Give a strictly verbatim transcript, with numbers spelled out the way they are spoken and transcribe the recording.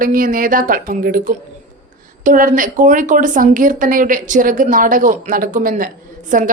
തുടങ്ങിയ നേതാക്കൾ പങ്കെടുക്കും. തുടർന്ന് കോഴിക്കോട് സങ്കീർത്തനയുടെ ചിറക് നാടകവും നടക്കുമെന്ന് സംഘ.